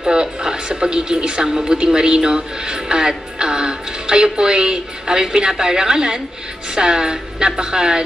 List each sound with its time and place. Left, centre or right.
0.0 s a woman's voice: centre